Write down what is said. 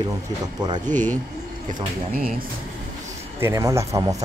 Piloncitos por allí, que son de anís. Tenemos la famosa